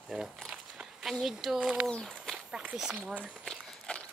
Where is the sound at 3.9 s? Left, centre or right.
Left.